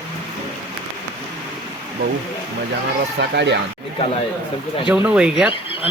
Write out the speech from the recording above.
भाऊ, मजाना रस्सा काढ्या निकाल आहे. जेवण वय घ्यात.